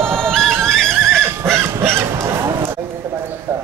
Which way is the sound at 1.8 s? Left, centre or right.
Right.